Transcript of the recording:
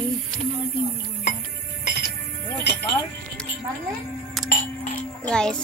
Guys.